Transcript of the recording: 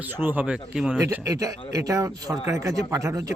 শুরু হবে কি মনে হচ্ছে? এটা এটা এটা সরকারের কাছে পাঠানো হচ্ছে।